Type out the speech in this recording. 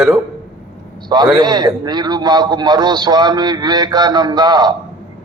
స్వామి, మీరు మాకు మరో స్వామి వివేకానంద.